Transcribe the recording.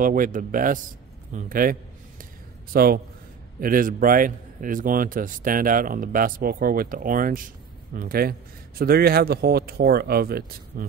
Colorway the best. Okay, so it is bright. It is going to stand out on the basketball court with the orange. Okay, so there you have the whole tour of it.